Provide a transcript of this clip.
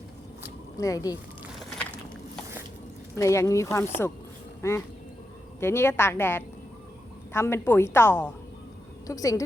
เหนื่อยดี เหนื่อยอย่างมีความสุขนะ เดี๋ยวนี้ก็ตากแดด ทำเป็นปุ๋ยต่อ ทุกสิ่งทุก